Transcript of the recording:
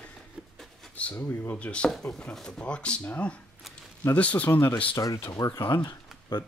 So we will just open up the box now. Now this was one that I started to work on, but